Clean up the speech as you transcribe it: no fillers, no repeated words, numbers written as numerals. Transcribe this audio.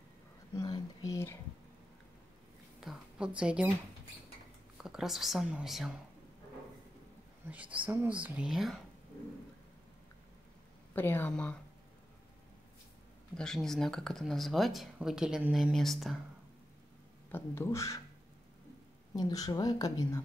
Входная дверь. Так, вот зайдем как раз в санузел. Значит, в санузле прямо, даже не знаю, как это назвать, выделенное место под душ. Не душевая кабина.